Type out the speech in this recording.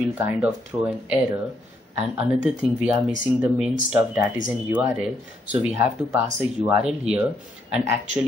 Will kind of throw an error. And another thing, we are missing the main stuff, that is an URL. So we have to pass a URL here, and actually